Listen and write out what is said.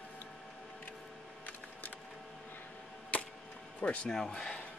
Of course, now,